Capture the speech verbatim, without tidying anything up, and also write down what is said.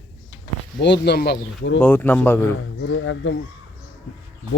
বহুত লম্বা গরু গরু। বহুত লম্বা গরু। হ্যাঁ, গরু একদম।